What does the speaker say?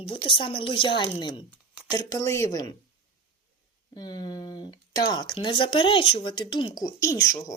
Бути саме лояльним, терпеливим. Так, не заперечувати думку іншого.